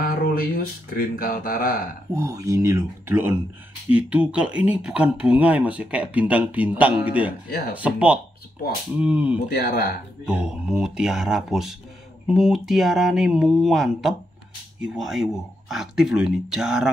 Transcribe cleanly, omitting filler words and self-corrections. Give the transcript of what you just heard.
Caruleus Green Kaltara. Wah, ini loh, delokon. Itu kalau ini bukan bunga ya Mas ya, kayak bintang-bintang gitu ya. Ya, spot. Spot. Mutiara. Tuh, mutiara, Bos. Mutiara nih mantep. Iwake wo, aktif loh ini, jarang.